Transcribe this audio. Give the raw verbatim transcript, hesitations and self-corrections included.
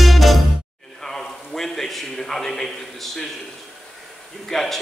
And how, when they shoot and how they make the decisions. You've got